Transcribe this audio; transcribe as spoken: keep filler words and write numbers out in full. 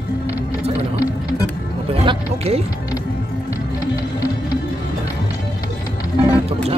Timer now, huh? I'll play like that. Okay. Double jab.